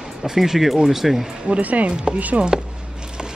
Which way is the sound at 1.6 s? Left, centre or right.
Right.